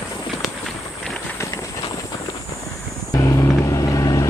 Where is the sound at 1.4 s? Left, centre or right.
Left.